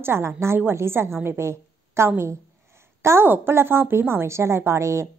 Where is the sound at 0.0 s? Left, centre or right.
Right.